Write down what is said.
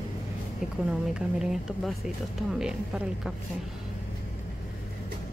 Económica. Miren estos vasitos también para el café.